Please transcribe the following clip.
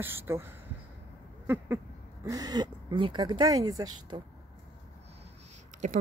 Что? Никогда и ни за что. Я